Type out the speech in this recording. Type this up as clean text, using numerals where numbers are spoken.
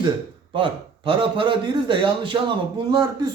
Bak para para diyoruz da yanlış anlama. Bunlar bir